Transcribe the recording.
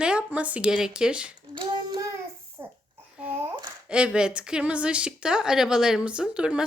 Ne yapması gerekir? Durması. Evet, kırmızı ışıkta arabalarımızın durması.